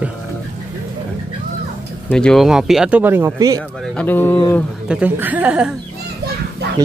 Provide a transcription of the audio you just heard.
Nuju ngopi atuh, bari ngopi. Aduh, teteh.